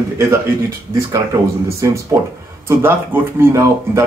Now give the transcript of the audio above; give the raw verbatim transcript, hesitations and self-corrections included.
The other edit, this character was in the same spot. So that got me now in that.